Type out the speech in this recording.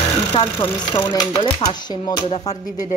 Intanto mi sto unendo le fasce in modo da farvi vedere.